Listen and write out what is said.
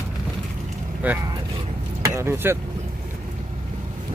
Aduh, set.